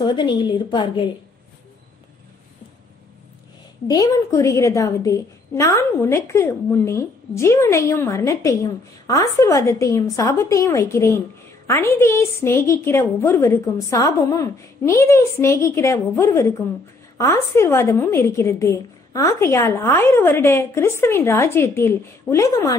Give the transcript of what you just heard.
சோதனையில் இருப்பார்கள். தேவன் கூறுகிறதாவது, நான் உனக்கு முன்னே ஜீவனையும் மரணத்தையும் ஆசீர்வாதத்தையும் சாபத்தையும் வைக்கிறேன். அநீதியை சிநேகிக்கிற ஒவ்வொருவருக்கும் சாபமும் நீதியை சிநேகிக்கிற ஒவ்வொருவருக்கும் ஆசீர்வாதமும் இருக்கிறது. ஆகையால் 1000 வருட கிறிஸ்துவின் ராஜ்யத்தில் உலகமான